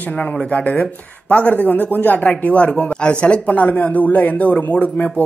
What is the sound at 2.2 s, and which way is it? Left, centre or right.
Speech, left.